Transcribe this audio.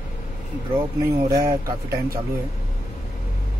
Drop नहीं हो रहा है, काफ़ी टाइम चालू है।